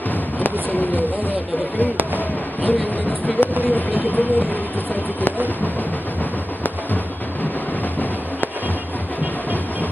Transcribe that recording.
அன்பு சகோதரர் ராதா அவர்கள் அருமையான எஸ்பி வேலுமணி அவர்களுக்கு பொன்னாடை அணிவித்து சிறப்பிக்கிறார்.